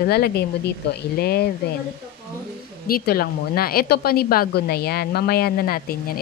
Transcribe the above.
Lalagay mo dito, 11. Dito lang muna. Ito panibago na yan. Mamaya na natin yan.